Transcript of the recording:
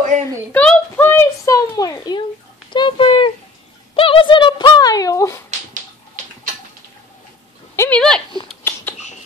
Amy. Go play somewhere, you Tupper. That was in a pile. Amy, look.